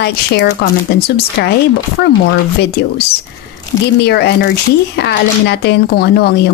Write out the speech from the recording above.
Like, share, comment, and subscribe for more videos. Give me your energy. Aalamin natin kung ano ang iyong